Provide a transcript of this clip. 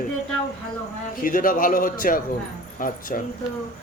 খিদেটাও ভালো হয় আগে। খিদেটা ভালো হচ্ছে এখন। হ্যাঁ। আচ্ছা। কিন্তু।